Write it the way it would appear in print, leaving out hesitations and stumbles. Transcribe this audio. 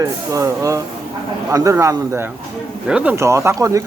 만들어 놨는데 내가 좀 좋다고.